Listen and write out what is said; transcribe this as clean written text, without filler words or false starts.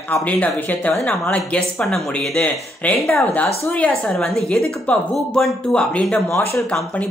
அப்படின்ற விஷயத்தை வந்து நம்மளால கெஸ் பண்ண முடியுது. ரெண்டாவதா சூர்யா சார் வந்து எதுக்குப்பா வூபன் 2 அப்படின்ற மார்ஷல் கம்பெனி